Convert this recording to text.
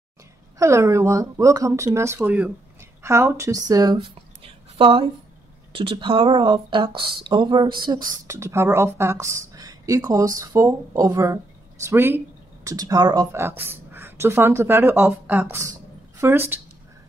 Hello everyone, welcome to Math for You. How to solve 5 to the power of x over 6 to the power of x equals 4 over 3 to the power of x. To find the value of x, first,